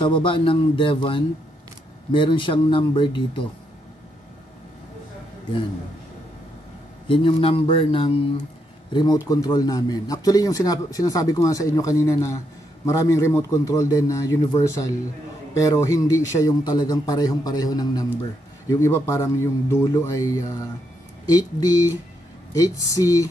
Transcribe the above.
Sa baba ng Devant, meron siyang number dito. Yan. Yan yung number ng remote control namin. Actually, yung sinasabi ko nga sa inyo kanina na maraming remote control din na universal, pero hindi siya yung talagang parehong-pareho ng number. Yung iba parang yung dulo ay 8D, 8C.